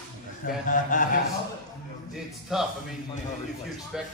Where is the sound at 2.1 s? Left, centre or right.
Centre.